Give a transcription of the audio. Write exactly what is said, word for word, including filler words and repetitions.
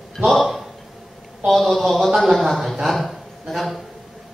เพราะปตทก็ตั้งราคาขายก๊าซนะครับ